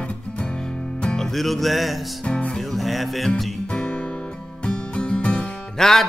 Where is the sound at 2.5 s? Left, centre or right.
Centre.